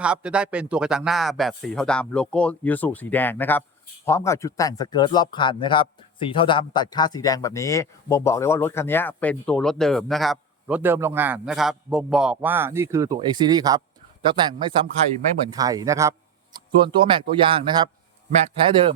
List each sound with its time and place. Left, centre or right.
0.0 s speech: centre